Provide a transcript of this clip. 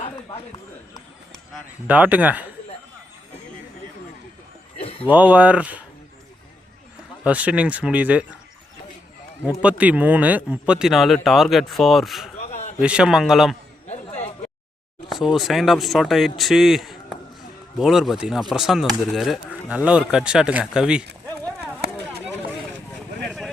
டாட்டுங்க. Over. First innings முடியுது. 33, 34 target for Vishamangalam. So second half start ஆயிடுச்சு. Bowler பார்த்தீங்கன்னா பிரசாந்த் வந்திருக்காரு. நல்ல ஒரு கட் ஷாட்டுங்க கவி.